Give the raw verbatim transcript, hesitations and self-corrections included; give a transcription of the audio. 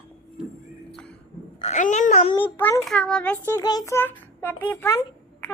અને મમ્મી પણ ખાવા બેસી ગઈ છે, મેં પણ.